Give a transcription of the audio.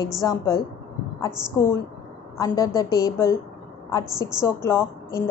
Example, at school, under the table, at 6 o'clock in the